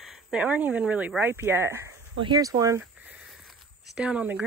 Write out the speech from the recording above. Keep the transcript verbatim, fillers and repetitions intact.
They aren't even really ripe yet. Well, here's one. It's down on the ground.